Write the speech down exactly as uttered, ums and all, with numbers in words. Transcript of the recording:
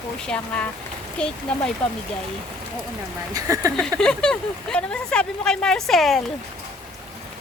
Po siyang ah, cake na may pamigay. Oo naman. Ano masasabi mo kay Marcel?